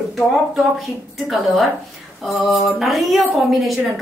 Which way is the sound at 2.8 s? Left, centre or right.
Centre.